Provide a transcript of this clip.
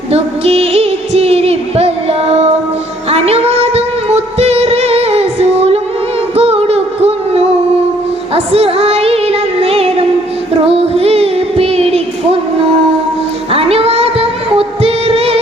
ദുഃഖിച്ചിരിപ്പല്ലോ. അനുവാദം മുത്ത് റസൂലും കൊടുക്കുന്നു. അസ്റായീൽ അന്നേരം റൂഹ് പിടിക്കുന്നു. അനുവാദം മുത്ത്.